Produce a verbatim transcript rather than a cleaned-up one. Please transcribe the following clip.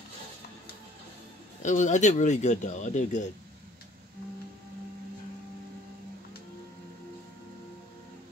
It was, I did really good though. I did good.